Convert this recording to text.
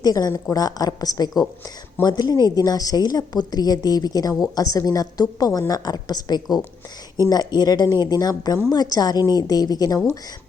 ಗಳನ್ನು ಕೂಡ ಅರ್ಪಿಸಬೇಕು. ಮೊದಲನೇ ದಿನ ಶೈಲಪುತ್ರಿಯ ದೇವಿಗೆ ನಾವು ಹಸುವಿನ ತುಪ್ಪವನ್ನು ಅರ್ಪಿಸಬೇಕು. ಇನ್ನು ಎರಡನೇ ದಿನ ಬ್ರಹ್ಮಚಾರಿಣಿ ದೇವಿಗೆ ನಾವು